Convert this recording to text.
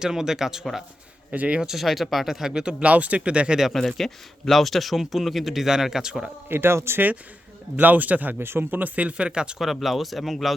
এটার মধ্যে কাজ করা। এই যে এই হচ্ছে শাড়িটা পাটা থাকবে। তো ব্লাউজটা একটু দেখাই দিই আপনাদেরকে। ব্লাউজটা সম্পূর্ণ কিন্তু ডিজাইনার কাজ করা। এটা হচ্ছে ব্লাউজটা থাকবে সম্পূর্ণ সেলফের কাজ করা ব্লাউজ এবং ব্লাউজ।